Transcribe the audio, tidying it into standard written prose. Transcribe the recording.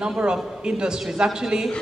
Number of industries. Actually,